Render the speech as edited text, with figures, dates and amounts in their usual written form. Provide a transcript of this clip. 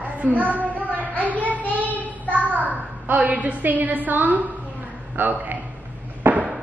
Food. No, I'm just singing a song. Oh, you're just singing a song? Yeah. Okay.